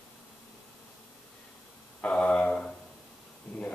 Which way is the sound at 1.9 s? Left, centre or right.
Centre.